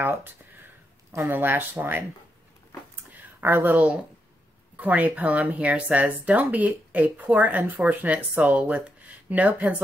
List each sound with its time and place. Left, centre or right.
0.0 s speech: right
1.1 s speech: right
1.4 s speech: right
3.1 s a sound: right
4.7 s speech: right